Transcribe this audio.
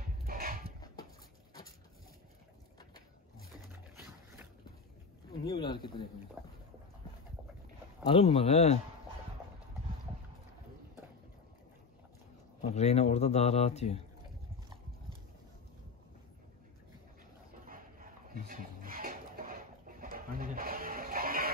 Niye öyle hareketler yapıyor? Arı mı var he? Bak Reyna orada daha rahat yiyor. Hadi gel.